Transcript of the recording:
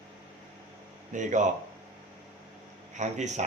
นี่ก็ ครั้งที่